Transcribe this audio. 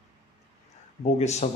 Bog je sa